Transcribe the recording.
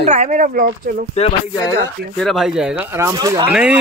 रहा है मेरा ब्लॉग। चलो तेरा भाई जाएगा, तेरा भाई जाएगा, आराम से जाना। नहीं।